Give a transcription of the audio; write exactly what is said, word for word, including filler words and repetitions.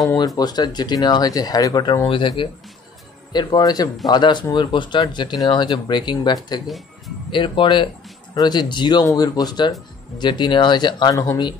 মুভির পোস্টার, যেটি নেওয়া হয়েছে Harry Potter movie থেকে। এরপর রয়েছে ব্রাদার্স মুভির পোস্টার, যেটি নেওয়া হয়েছে ব্রেকিং ব্যাড থেকে। এরপরে রয়েছে জিরো মুভির পোস্টার, যেটি নেওয়া হয়েছে আনহোমি।